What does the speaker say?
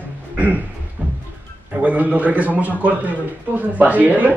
Güey, no creo que son muchos cortes, güey. Pues así es, güey.